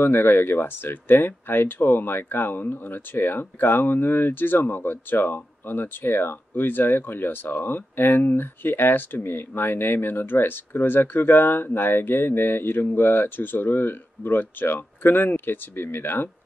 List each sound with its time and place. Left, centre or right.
0.0 s speech: left